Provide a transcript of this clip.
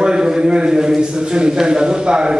Quali provvedimenti l'amministrazione intende adottare.